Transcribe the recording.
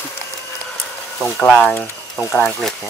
ตรงกลางเกล็ดเนี่ย